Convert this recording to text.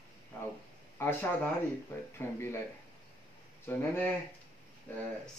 အာရှသားတွေအတွက်ထွင်ပေးလိုက်တယ်ဆိုတော့နည်းနည်းအဲ။